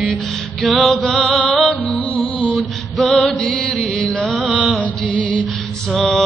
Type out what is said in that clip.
Kau bangun, berdirilah di.